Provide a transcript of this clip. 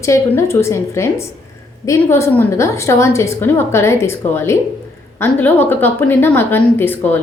చేయకుండా చూసేయండి ఫ్రెండ్స్. దీనికోసం ముందుగా స్టవ్ ఆన్ చేసుకొని ఒక కడాయి తీసుకోవాలి. అందులో ఒక కప్పు నిండా మఖానీ తీసుకోవాలి.